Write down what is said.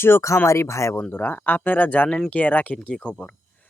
প্রিয় খামারি ভাই বন্ধুরা, আপনারা জানেন কি রাখেন কি খবর?